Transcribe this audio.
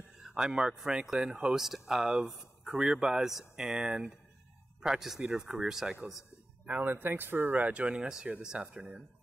I'm Mark Franklin, host of Career Buzz and practice leader of Career Cycles. Alan, thanks for joining us here this afternoon.